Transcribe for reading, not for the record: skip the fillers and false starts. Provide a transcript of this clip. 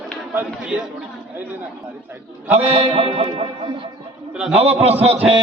હવે નવો પ્રશ્ન છે.